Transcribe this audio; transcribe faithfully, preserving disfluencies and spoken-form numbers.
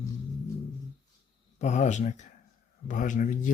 Багажник, багажне відділення.